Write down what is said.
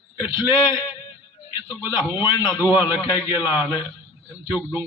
એટલે એ તો બધા હુવાણના દોહા લખાઈ ગયેલા અને એમ થયું.